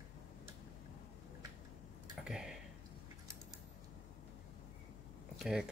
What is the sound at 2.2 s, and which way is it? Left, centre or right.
Tick-tock, centre.